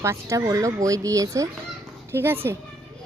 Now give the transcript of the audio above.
5টা বললো বই দিয়েছে, ঠিক আছে।